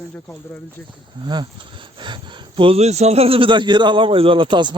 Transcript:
Önce kaldırabilecektim. Bozoyu salarız, bir daha geri alamayız valla tasma.